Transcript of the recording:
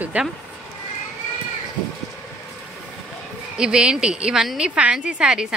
చూద్దాం. ఇవేంటి? ఇవన్నీ ఫ్యాన్సీ శారీస్.